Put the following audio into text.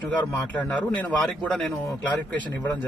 గారు మాట్లాడినారు. నేను వారికి కూడా క్లారిఫికేషన్ ఇవ్వడం.